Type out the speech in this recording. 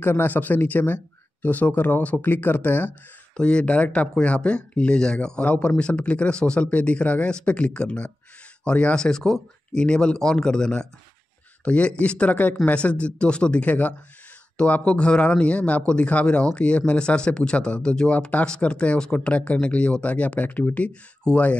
करना है, सबसे नीचे में जो शो कर रहा हूँ उसको क्लिक करते हैं तो ये डायरेक्ट आपको यहाँ पे ले जाएगा। और अलाउ परमिशन पे क्लिक करें, सोशल पे दिख रहा है, इस पर क्लिक करना है और यहाँ से इसको इनेबल ऑन कर देना है। तो ये इस तरह का एक मैसेज दोस्तों दिखेगा, तो आपको घबराना नहीं है। मैं आपको दिखा भी रहा हूँ कि ये मैंने सर से पूछा था, तो जो आप टास्क करते हैं उसको ट्रैक करने के लिए होता है कि आपका एक्टिविटी हुआ है।